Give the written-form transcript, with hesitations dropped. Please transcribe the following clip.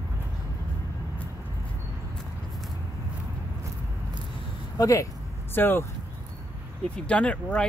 Okay, so if you've done it right